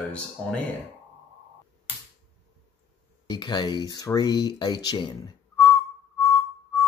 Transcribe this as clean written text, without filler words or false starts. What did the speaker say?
On air. EK3HN.